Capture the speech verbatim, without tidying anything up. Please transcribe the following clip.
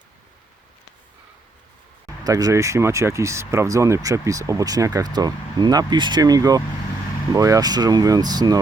Także jeśli macie jakiś sprawdzony przepis o boczniakach, to napiszcie mi go, bo ja szczerze mówiąc, no.